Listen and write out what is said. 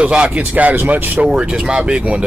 Feels like it's got as much storage as my big one